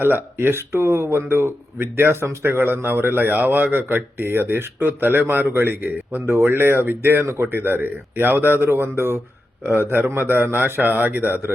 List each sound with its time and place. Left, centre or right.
0.0 s speech: right